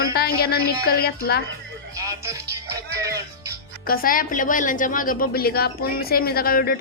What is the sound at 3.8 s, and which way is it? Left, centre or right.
A woman's voice, left.